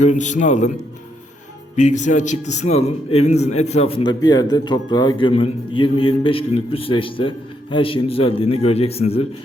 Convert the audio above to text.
Görüntüsünü alın. Bilgisayar çıktısını alın. Evinizin etrafında bir yerde toprağa gömün. 20-25 günlük bir süreçte her şeyin düzeldiğini göreceksinizdir.